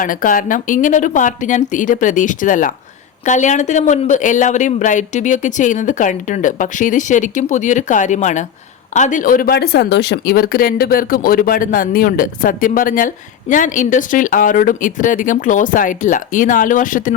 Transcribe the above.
കാരണം ഇങ്ങനൊരു പാർട്ടി ഞാൻ തീരെ പ്രതീക്ഷിച്ചതല്ല. കല്യാണത്തിന് മുൻപ് എല്ലാവരെയും bride to B ഒക്കെ ചെയ്യുന്നത് കണ്ടിട്ടുണ്ട്. പക്ഷേ ഇത് ശരിക്കും പുതിയൊരു കാര്യമാണ്. അതിൽ ഒരുപാട് സന്തോഷം. ഇവർക്ക് രണ്ടുപേർക്കും ഒരുപാട് നന്ദിയുണ്ട്. സത്യം പറഞ്ഞാൽ ഞാൻ ഇൻഡസ്ട്രിയിൽ ആരോടും ഇത്രയധികം ക്ലോസ് ആയിട്ടില്ല. ഈ 4 വർഷത്തിനുള്ളിൽ.